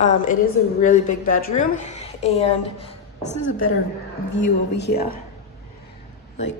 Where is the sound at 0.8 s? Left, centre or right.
Left.